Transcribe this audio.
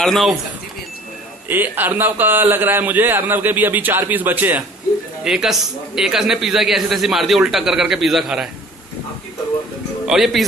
अर्नव, ये अर्नव का लग रहा है मुझे, अर्नव के भी अभी 4 पीस बचे हैं। एकस ने पिज्जा की ऐसी तैसी मार दी, उल्टा कर करके पिज्जा खा रहा है। और ये पिज्जा।